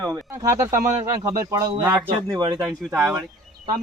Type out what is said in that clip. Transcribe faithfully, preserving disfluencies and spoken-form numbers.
ખાતર તમને કાંઈ ખબર પડે હોય. નાખશે જ નહીં વળી, તાણ શું થાય વળી? તમે.